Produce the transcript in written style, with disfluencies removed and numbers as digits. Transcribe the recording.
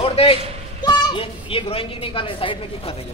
और तेज। ये growing kick नहीं कर रहे, साइड में किक कर रही है।